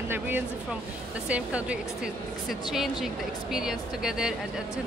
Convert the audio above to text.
Liberians from the same country exchanging the experience together and attend.